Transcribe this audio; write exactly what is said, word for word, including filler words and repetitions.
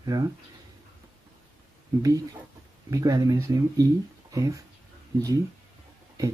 Raw B बीको elements लियौँ E F G.